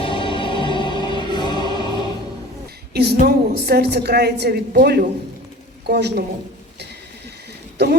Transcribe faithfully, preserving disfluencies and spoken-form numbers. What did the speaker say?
І знову серце крається від болю кожному. Тому